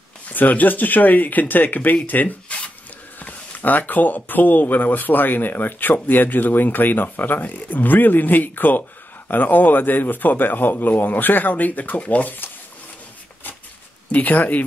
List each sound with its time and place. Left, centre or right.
0.3 s speech: left
14.1 s speech: left